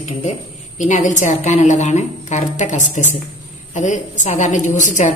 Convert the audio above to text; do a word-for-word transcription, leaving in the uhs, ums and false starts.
പിന്നെ അതിൽ ചേർക്കാനുള്ളതാണ് കറുത്ത കസ്കസ്. അത് സാധാരണ ജ്യൂസ് ചേർ